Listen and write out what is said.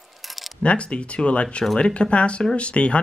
Next, the two electrolytic capacitors, the